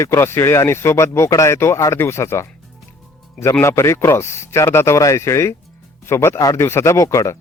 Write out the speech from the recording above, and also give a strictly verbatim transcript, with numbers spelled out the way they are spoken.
Cross शेळी आणि सोबत बोकडा आहे तो आठ दिवसाचा. जमनापरी क्रॉस, चार दातावर आहे शेळी, सोबत आठ दिवसाचा बोकड.